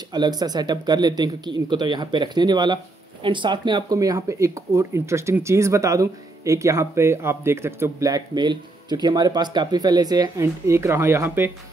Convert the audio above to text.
अलग सा सेटअप कर लेते हैं, क्योंकि इनको तो यहाँ पे रखने नहीं वाला। एंड साथ में आपको मैं यहाँ पे एक और इंटरेस्टिंग चीज़ बता दूँ, एक यहाँ पे आप देख सकते हो ब्लैक मेल जो कि हमारे पास काफ़ी पहले से है, एंड एक रहा यहाँ पे।